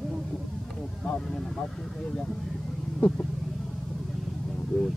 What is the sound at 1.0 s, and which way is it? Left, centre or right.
Speech, centre.